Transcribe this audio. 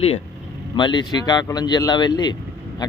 మళ్ళీ శ్రీకాకుళం జిల్లా వెళ్ళి.